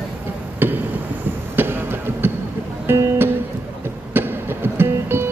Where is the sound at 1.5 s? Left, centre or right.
Right.